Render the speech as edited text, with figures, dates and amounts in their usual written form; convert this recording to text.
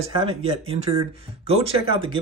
Haven't yet entered, go check out the